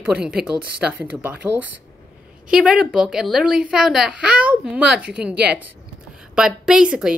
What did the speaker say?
Putting pickled stuff into bottles. He read a book and literally found out how much you can get by basically